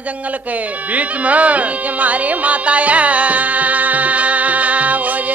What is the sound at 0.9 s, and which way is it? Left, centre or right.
Music, right.